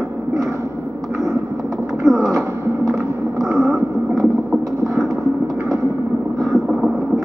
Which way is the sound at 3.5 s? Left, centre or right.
Right.